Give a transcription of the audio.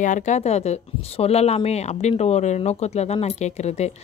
யாருக்காவது அது சொல்லலாமே அப்படின்ற ஒரு நோக்கத்தில் தான் நான் கேட்குறது.